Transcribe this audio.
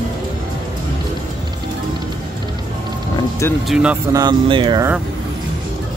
I didn't do nothing on there.